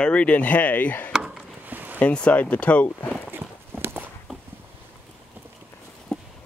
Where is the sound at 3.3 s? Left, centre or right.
Right.